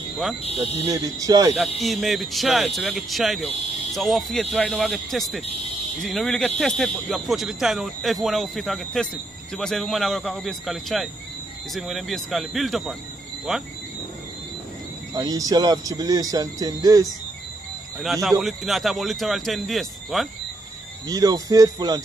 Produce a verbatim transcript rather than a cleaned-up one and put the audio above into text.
What? That he may be tried. That he may be tried. So we get tried, yo. So our faith right now, we get tested. You see, you don't really get tested, but we approach the time now, everyone our faith will get tested. So because every man I work out basically try. You see, when they basically built up on. What? And he shall have tribulation ten days. And not about, not about literal ten days. What? Be thou faithful unto